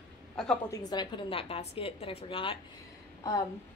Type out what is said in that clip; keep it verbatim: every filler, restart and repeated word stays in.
A couple things that I put in that basket that I forgot. Um,